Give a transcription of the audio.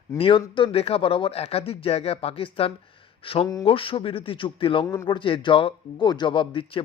নিয়ন্ত্রণ রেখা বরাবর একাধিক জায়গায় পাকিস্তান সংঘর্ষ বিরতি চুক্তি লঙ্ঘন করেছে, এর যোগ্য জবাব দিচ্ছে।